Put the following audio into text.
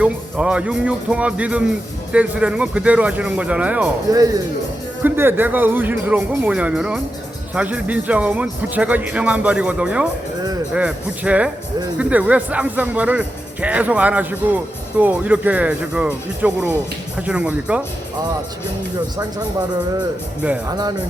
66 통합 리듬 댄스라는 건 그대로 하시는 거잖아요. 예. 근데 내가 의심스러운 건 뭐냐면은 사실 민짱엄은 부채가 유명한 발이거든요. 예, 부채. 근데 왜 쌍쌍발을 계속 안 하시고 또 이렇게 지금 이쪽으로 하시는 겁니까? 아, 지금 이제 쌍쌍발을 네. 안 하는.